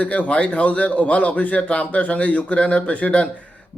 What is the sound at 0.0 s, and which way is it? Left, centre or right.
Speech, left.